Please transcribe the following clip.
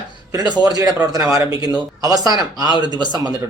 പിന്നീട് 4Gയുടെ പ്രവർത്തനം ആരംഭിക്കുന്നു. അവസാനം ആ ഒരു ദിവസം വന്നിട്ടുണ്ട്.